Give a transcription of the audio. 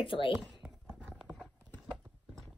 Quickly.